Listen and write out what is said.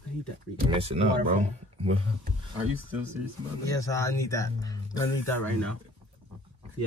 I need that. You're messing up, bro. Are you still serious about that? Yes, I need that. I need that right now.